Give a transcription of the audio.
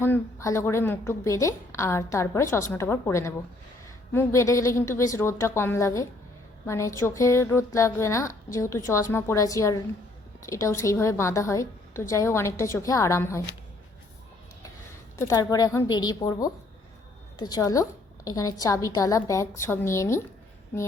এখন ভালো করে মুখ টুক বেঁধে আর তারপরে চশমাটা আবার পরে নেব। মুখ বেঁধে গেলে কিন্তু বেশ রোদটা কম লাগে, মানে চোখে রোদ লাগবে না, যেহেতু চশমা পরে আছি আর এটাও সেইভাবে বাঁধা হয়, তো যাই হোক অনেকটা চোখে আরাম হয়। তো তারপরে এখন বেরিয়ে পড়বো। তো চলো এখানে চাবি তালা ব্যাগ সব নিয়ে নিই, নিয়ে।